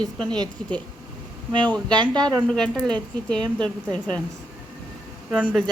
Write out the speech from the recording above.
తీసుకొని ఎతికితే మేము ఒక గంట 2 గంటలు ఎతికితే ఏం దొరుకుతాయి ఫ్రెండ్స్? రెండు.